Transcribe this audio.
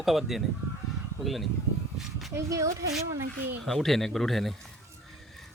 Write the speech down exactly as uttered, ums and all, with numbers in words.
পোকা বাদ দিয়ে নেই, ওগুলো নেই। এই যে উঠাই নেবো নাকি? হ্যাঁ, উঠে নে, একবার উঠে নে।